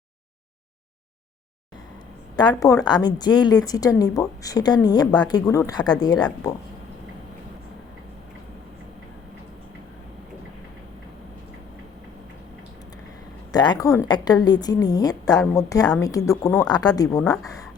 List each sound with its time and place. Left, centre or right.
2.3 s a woman's voice: centre
13.5 s speech: centre